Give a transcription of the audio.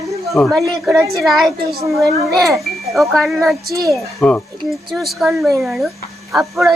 మళ్ళీ ఇక్కడ వచ్చి రాయి తీసిన వెంటనే ఒక అన్న వచ్చి ఇట్లా చూసుకొని పోయినాడు. అప్పుడు.